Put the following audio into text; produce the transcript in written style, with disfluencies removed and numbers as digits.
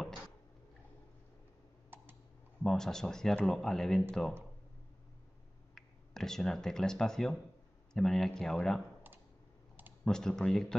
Vamos a asociarlo al evento presionar tecla espacio, de manera que ahora nuestro proyecto.